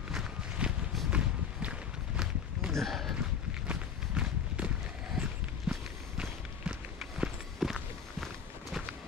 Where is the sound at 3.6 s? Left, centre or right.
Right.